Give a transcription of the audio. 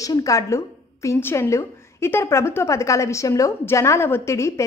Ration కార్డులు, పింఛన్లు, ఇతర ప్రభుత్వ పథకాల విషయంలో జనాల ఒత్తిడి.